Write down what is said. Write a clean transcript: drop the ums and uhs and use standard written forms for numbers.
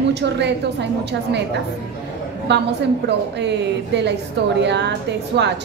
Muchos retos, hay muchas metas. Vamos en pro de la historia de Soacha.